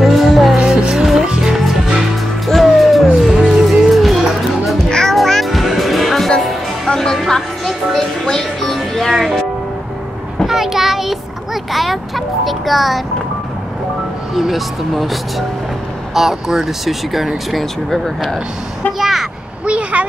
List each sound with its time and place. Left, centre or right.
0.0 s music: centre
0.7 s music: centre
3.3 s music: centre
3.9 s music: centre
4.8 s music: centre
5.1 s music: centre
6.9 s music: centre
10.4 s a sound: centre
12.4 s music: centre
14.3 s speech: centre
19.6 s vehicle: right